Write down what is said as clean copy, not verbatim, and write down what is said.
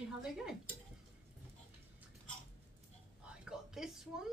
See how they go. I got this one.